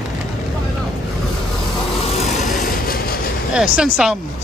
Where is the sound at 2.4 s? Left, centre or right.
Left.